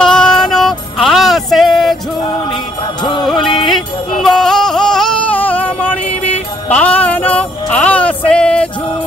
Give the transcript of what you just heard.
ଆସେ ଝୁଲି ଝୁଲି ଗୋ ମଣିବି ପାନ ଆସେ।